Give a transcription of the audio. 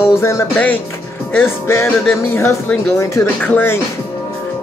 In the bank. It's better than me hustling, going to the clink.